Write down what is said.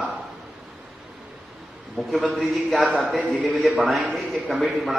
मुख्यमंत्री जी क्या चाहते हैं, जिले विले बनाएंगे, एक कमेटी बना।